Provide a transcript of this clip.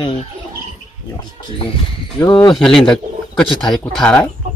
Yo, giờ lên được có chỉ thấy cụ thả đấy.